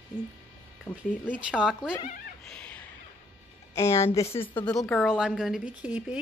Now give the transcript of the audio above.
Completely chocolate. And this is the little girl I'm going to be keeping.